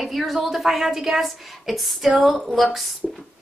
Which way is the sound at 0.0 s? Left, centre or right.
Centre.